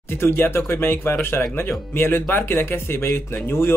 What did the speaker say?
Ti tudjátok, hogy melyik város a legnagyobb? Mielőtt bárkinek eszébe jutna New